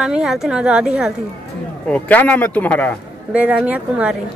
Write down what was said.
मामी हलथिन और दादी हलथिन। ओ, क्या नाम है तुम्हारा? बेदामिया कुमारी।